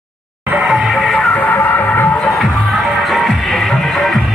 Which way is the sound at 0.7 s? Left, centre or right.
Centre.